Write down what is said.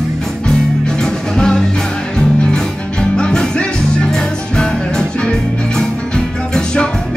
My position is tragic. Come and show me.